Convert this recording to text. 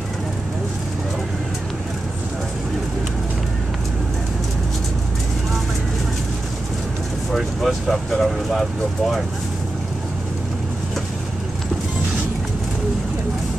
The first bus stop that I was allowed to go by.